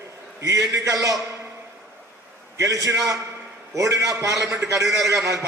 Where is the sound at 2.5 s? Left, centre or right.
Right.